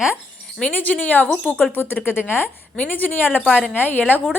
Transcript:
மினிஜினியாவும் பூக்கள் பூத்துருக்குதுங்க. மினிஜினியாவில் பாருங்கள், இலை கூட.